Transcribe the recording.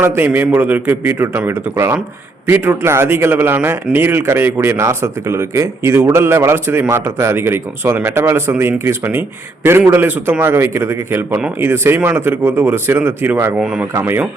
மேம்படுவதற்கு beetroot நம்ம எடுத்துக்கொள்ளலாம். பீட்ரூட்டில் அதிக அளவிலான நீரில் கரையக்கூடிய நார் சத்துக்கள் இருக்குது. இது உடலில் வளர்ச்சிதை மாற்றத்தை அதிகரிக்கும். ஸோ அந்த மெட்டபாலிசம் வந்து இன்க்ரீஸ் பண்ணி பெருங்குடலை சுத்தமாக வைக்கிறதுக்கு ஹெல்ப் பண்ணும். இது செரிமானத்திற்கு வந்து ஒரு சிறந்த தீர்வாகவும் நமக்கு அமையும்.